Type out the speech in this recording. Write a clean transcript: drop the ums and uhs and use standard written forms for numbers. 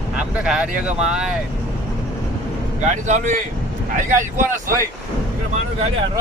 आमचं खायला ग माय. गाडी चालू आहे. काय काय कोण असतोय इकडे माणूस गाडी.